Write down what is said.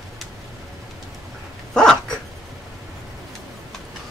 Fuck!